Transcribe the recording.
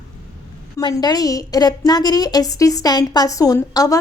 मंडळी, रत्नागिरी ST स्टँडपासून.